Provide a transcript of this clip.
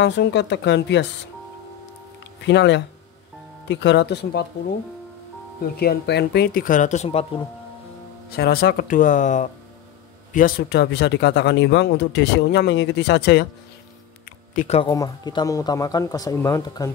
Langsung ke tegangan bias final ya, 340 bagian PNP 340. Saya rasa kedua bias sudah bisa dikatakan imbang. Untuk DCO nya mengikuti saja ya, 3, kita mengutamakan keseimbangan tegangan.